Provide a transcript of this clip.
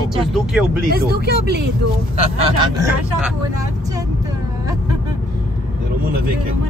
Îți duc eu blidul. Îți duc eu blidul. Așa, cu un accent de română veche.